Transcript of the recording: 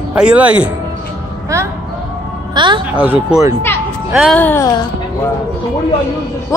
How you like it? Huh? Huh? I was recording. Wow. So what do y'all use this